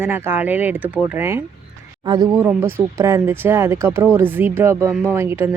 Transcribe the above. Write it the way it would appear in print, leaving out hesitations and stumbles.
நான் காலையில் எடுத்து போடுறேன். அதுவும் ரொம்ப சூப்பராக இருந்துச்சு. அதுக்கப்புறம் ஒரு ஜீப்ரா பொம்மை வாங்கிட்டு வந்து.